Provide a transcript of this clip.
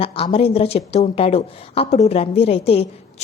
అమరేంద్ర చెప్తూ ఉంటాడు. అప్పుడు రణ్వీర్ అయితే,